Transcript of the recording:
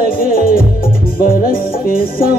लगे बरस के।